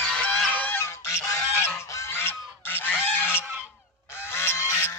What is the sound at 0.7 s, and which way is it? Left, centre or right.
Goose, left.